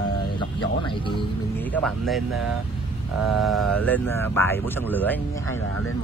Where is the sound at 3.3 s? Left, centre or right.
Centre.